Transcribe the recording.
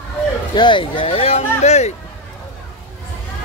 જય જય અંબે.